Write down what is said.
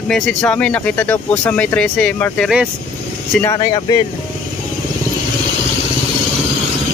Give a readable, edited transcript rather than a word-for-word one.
Message sa amin, nakita daw po sa may 13 Martires si Nanay Abel.